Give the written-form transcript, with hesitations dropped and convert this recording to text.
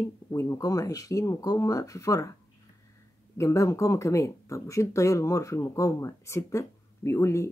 والمقاومة 20 مقاومة في فرع جنبها مقاومة كمان. طب وشدة التيار المار في المقاومة 6 بيقول لي.